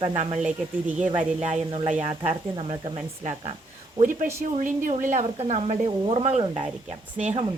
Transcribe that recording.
നമ്മളിലേക്ക് തിരികെ വരില്ല എന്നുള്ള യാഥാർത്ഥ്യം നമ്മൾക്ക് മനസ്സിലാക്കാം. ഒരു പക്ഷേ ഉള്ളിന്റെ ഉള്ളിൽ അവർക്ക് നമ്മളുടെ ഓർമ്മകളുണ്ടായിരിക്കാം, സ്നേഹമുണ്ടായിരിക്കാം.